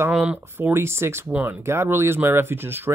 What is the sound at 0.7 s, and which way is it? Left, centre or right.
Speech, right.